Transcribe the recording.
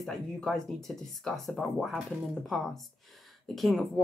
That you guys need to discuss about what happened in the past. The King of